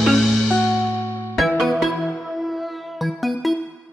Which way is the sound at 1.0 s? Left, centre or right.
Left.